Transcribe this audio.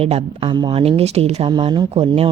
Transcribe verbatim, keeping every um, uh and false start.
Dub ఆ morning steel సామాను కొన్నే.